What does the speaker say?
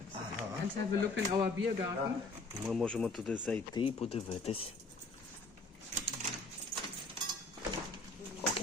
And have a look in our beer garden. Ми можемо туди зайти і подивитись.